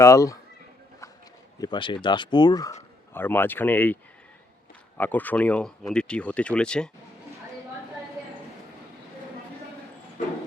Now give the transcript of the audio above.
এপাশে দাসপুর, আর মাঝখানে এই আকর্ষণীয় মন্দিরটি হতে চলেছে।